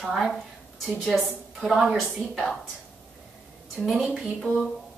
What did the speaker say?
Time to just put on your seatbelt. To many people,